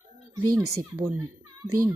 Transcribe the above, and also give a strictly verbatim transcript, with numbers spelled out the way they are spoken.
วิ่งสิบบนวิ่ง